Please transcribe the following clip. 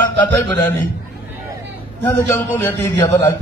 Ka tai bada ni. Nyale jang tol ya ti dia la.